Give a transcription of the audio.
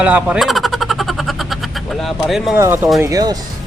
Wala pa rin. Wala pa rin, mga Attorney Girls.